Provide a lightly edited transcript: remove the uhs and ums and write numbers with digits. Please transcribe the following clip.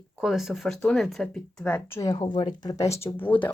Колесо фортуни це підтверджує, говорить про те, що буде.